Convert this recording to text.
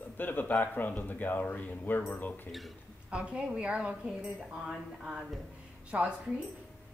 A bit of a background on the gallery and where we're located. Okay, we are located on the Shaw's Creek.